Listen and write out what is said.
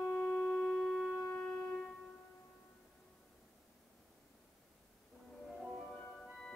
(no speech)